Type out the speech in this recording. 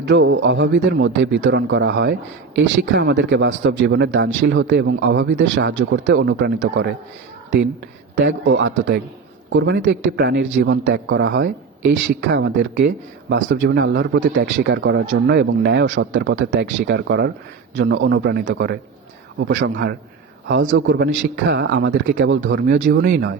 ও অভাবীদের মধ্যে বিতরণ করা হয়। এই শিক্ষা আমাদেরকে বাস্তব জীবনে দানশীল হতে এবং অভাবীদের সাহায্য করতে অনুপ্রাণিত করে। 3. ত্যাগ ও আত্মত্যাগ। কোরবানিতে একটি প্রাণীর জীবন ত্যাগ করা হয়। এই শিক্ষা আমাদেরকে বাস্তব জীবনে আল্লাহর প্রতি ত্যাগ স্বীকার করার জন্য এবং ন্যায় ও সত্যের পথে ত্যাগ স্বীকার করার জন্য অনুপ্রাণিত করে। উপসংহার: হজ ও কোরবানির শিক্ষা আমাদেরকে কেবল ধর্মীয় জীবনেই নয়।